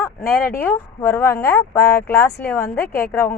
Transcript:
நேரடியும் வருவாங்க. கிளாஸ்லேயும் வந்து கேட்குறவங்க.